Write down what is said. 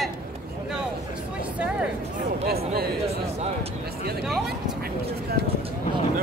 No, switch serves. That's the other No?